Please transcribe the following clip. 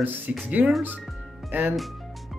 6 gears and